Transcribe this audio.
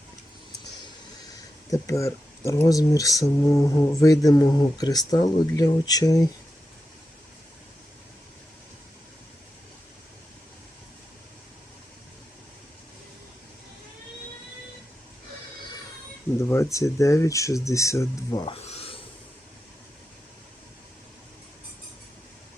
Тепер розмір самого видимого кристалу для очей. 29,62.